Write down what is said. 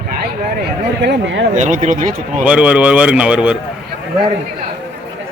காய் வேறு 200க்கெல்லாம் மேலே. 220 சுத்தமாக. வரு வரு வரு வருங்கண்ணா, வரு வரு. வேறு.